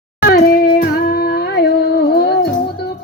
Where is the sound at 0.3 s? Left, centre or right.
Left.